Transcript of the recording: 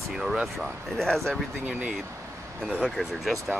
Casino restaurant. It has everything you need, and the hookers are just down.